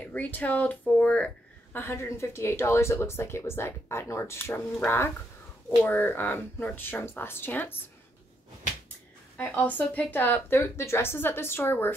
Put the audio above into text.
It retailed for $158. It looks like it was like at Nordstrom Rack or Nordstrom's Last Chance. I also picked up, the dresses at the store were